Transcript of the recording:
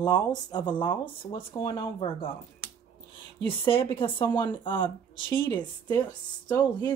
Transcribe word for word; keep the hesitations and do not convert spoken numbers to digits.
Loss of a loss? What's going on, Virgo? You said because someone uh, cheated, still stole his.